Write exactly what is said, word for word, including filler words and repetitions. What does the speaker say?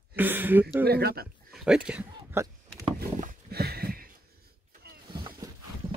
Hvor er klappen? Jeg vet ikke. Her.